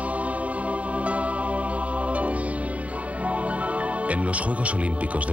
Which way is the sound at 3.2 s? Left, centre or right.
Right.